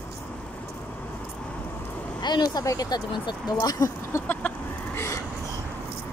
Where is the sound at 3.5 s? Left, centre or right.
Left.